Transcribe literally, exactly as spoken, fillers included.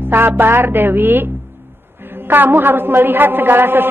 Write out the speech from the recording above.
Sabar, Dewi. Kamu harus melihat segala sesuatu.